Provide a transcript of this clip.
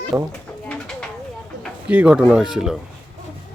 কি ঘটনা হয়েছিল?